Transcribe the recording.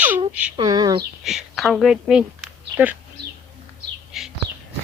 Kavga etmeyin. Dur.